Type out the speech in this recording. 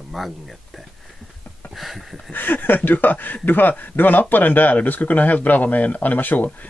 Mangete. Du har nappat den där, du skulle kunna helt bra vara med i en animation.